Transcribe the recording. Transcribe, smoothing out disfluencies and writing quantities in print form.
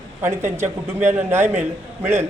आणि त्यांच्या कुटुंबियांना न्याय मिळेल.